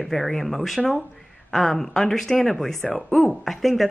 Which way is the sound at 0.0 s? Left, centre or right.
Centre.